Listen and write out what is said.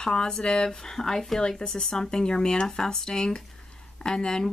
Positive. I feel like this is something you're manifesting. And then